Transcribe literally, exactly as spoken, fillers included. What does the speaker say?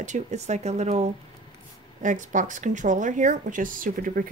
Too. It's like a little Xbox controller here, which is super duper